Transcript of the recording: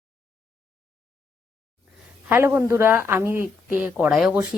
Hello বন্ধুরা, আমি কড়াইও বসিয়ে।